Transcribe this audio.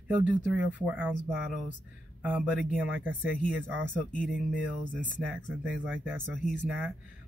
He'll do 3 or 4 ounce bottles. But again, like I said, he is also eating meals and snacks and things like that. So he's not